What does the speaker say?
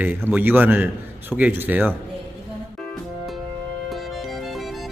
네, 한번 이관을 소개해 주세요. 네, 이거는.